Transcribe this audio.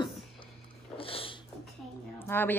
Okay, now. Rồi bây.